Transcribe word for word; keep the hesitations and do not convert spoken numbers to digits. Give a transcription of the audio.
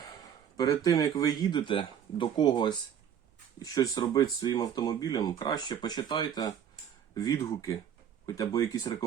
Перед тим, як ви їдете до когось і щось робити своїм автомобілем, краще почитайте відгуки, хоч або якісь рекомендації.